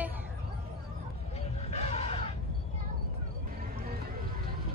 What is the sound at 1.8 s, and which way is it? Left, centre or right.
Music, centre.